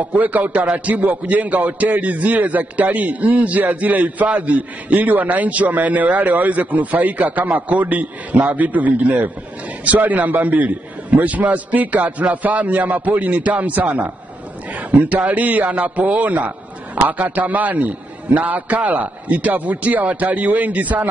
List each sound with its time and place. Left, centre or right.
0.0 s a man's voice: right